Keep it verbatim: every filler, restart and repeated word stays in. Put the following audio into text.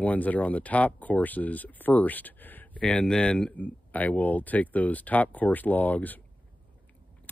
Ones that are on the top courses first, and then I will take those top course logs.